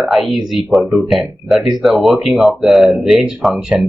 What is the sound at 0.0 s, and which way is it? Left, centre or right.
Speech, centre.